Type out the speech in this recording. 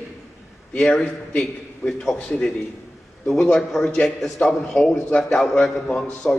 The air is thick with toxicity. The Willow Project, a stubborn hold, has left our earthen lungs so